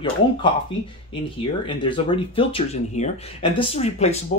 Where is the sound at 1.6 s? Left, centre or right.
Left.